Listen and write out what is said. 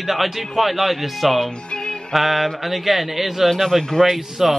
I do quite like this song. And again, it is another great song.